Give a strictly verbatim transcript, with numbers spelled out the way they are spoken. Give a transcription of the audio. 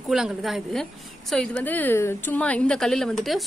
கூழாங்கல் தான் இது. ஸோ இது வந்து சும்மா இந்த கல்லில் வந்துட்டு.